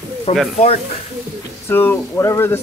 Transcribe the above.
From fork to whatever this.